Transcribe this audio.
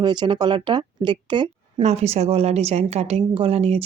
হয়েছে না কলারটা দেখতে? নাফিসা গলা ডিজাইন কাটিং গলা নিয়েছি।